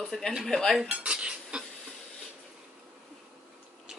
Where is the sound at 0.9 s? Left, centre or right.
Right.